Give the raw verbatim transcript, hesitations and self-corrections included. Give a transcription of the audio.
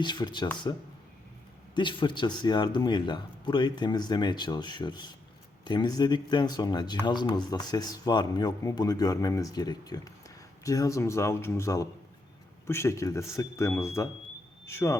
Diş fırçası. Diş fırçası yardımıyla burayı temizlemeye çalışıyoruz. Temizledikten sonra cihazımızda ses var mı yok mu bunu görmemiz gerekiyor. Cihazımızı avucumuza alıp bu şekilde sıktığımızda şu an.